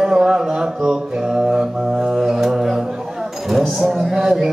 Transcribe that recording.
Alla to' cama.